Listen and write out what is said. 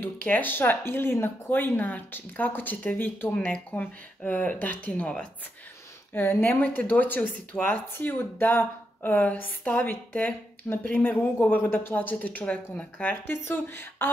Keša ili na koji način, kako ćete vi tom nekom dati novac. Nemojte doći u situaciju da stavite, na primjer, u ugovoru da plaćate čoveku na karticu, a